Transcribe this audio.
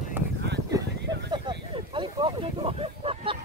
খালি।